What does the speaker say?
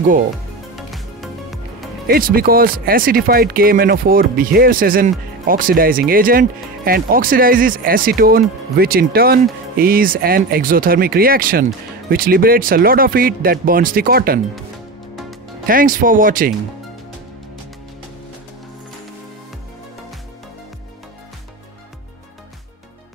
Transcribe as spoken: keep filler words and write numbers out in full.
Go. It's because acidified K M N O four behaves as an oxidizing agent and oxidizes acetone, which in turn is an exothermic reaction, which liberates a lot of heat that burns the cotton. Thanks for watching.